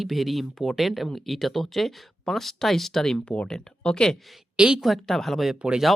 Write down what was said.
Very important, এবং এইটা তো হচ্ছে 5টা স্টার ইম্পর্টেন্ট। ওকে, এই কয়েকটা ভালোভাবে পড়ে যাও।